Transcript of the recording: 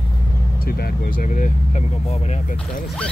Two bad boys over there. Haven't got my one out, but let's go.